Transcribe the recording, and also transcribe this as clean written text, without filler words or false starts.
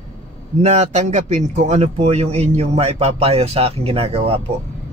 na tanggapin kung ano po yung inyong maipapayo sa aking ginagawa po.